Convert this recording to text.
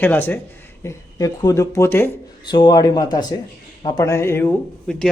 બેઠેલા છે. એ ખુદ પોતે સોવાળી માતા છે. આપણને એવું ઇતિહાસ.